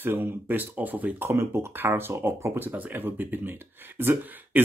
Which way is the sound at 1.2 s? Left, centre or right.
Right.